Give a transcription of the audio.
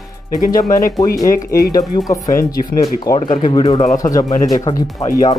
लेकिन जब मैंने कोई एक AEW का फैन जिसने रिकॉर्ड करके वीडियो डाला था, जब मैंने देखा कि भाई यार।